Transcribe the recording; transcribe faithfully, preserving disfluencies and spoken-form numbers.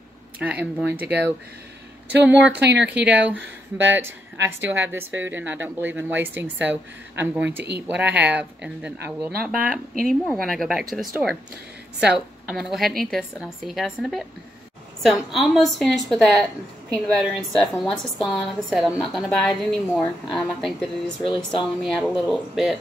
I am going to go to a more cleaner keto, but I still have this food and I don't believe in wasting, so I'm going to eat what I have, and then I will not buy any more when I go back to the store. So I'm gonna go ahead and eat this, and I'll see you guys in a bit. So I'm almost finished with that peanut butter and stuff, and once it's gone, like I said, I'm not gonna buy it anymore. Um, I think that it is really stalling me out a little bit.